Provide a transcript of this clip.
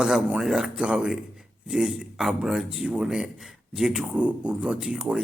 কথা মনে রাখতে হবে যে আপনার জীবনে যেটুকু উন্নতি করে।